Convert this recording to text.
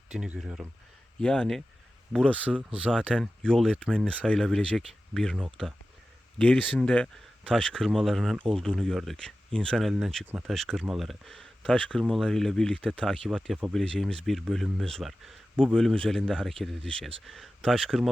Gittiğini görüyorum. Yani burası zaten yol etmenini sayılabilecek bir nokta. Gerisinde taş kırmalarının olduğunu gördük. İnsan elinden çıkma taş kırmaları. Taş kırmalarıyla birlikte takibat yapabileceğimiz bir bölümümüz var. Bu bölüm üzerinde hareket edeceğiz. Taş kırma